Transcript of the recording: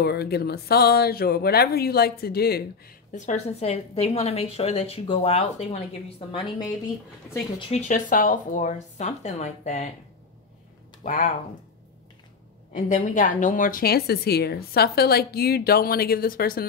Or get a massage or whatever you like to do. This person said they want to make sure that you go out. They want to give you some money maybe so you can treat yourself or something like that. Wow. And then we got no more chances here. So I feel like you don't want to give this person